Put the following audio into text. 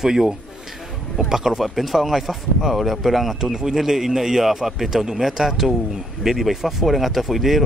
Foi o paka o lo o faapea ona faaaoga i fafo. O le pelaga tonu foi lele ina ia faapea taunuu mai a tatou meli mai fafo, e le gata foi i lea.